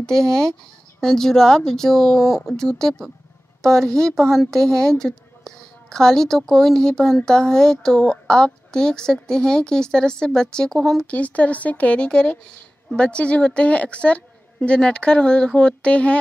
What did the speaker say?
हैं जुराब जो जूते पर ही पहनते हैं, खाली तो कोई नहीं पहनता है। तो आप देख सकते हैं कि इस तरह से बच्चे को हम किस तरह से कैरी करें। बच्चे जो होते हैं अक्सर जो नटखट होते हैं।